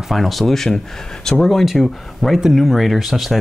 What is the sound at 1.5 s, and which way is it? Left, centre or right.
Speech, centre.